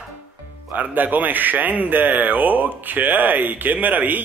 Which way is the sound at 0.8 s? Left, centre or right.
Right.